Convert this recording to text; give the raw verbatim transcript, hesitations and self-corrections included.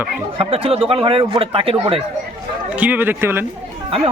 সাপটা ছিল দোকান ঘরের উপরে, তাকের উপরে। কিভাবে দেখতে পেলেন? আমি।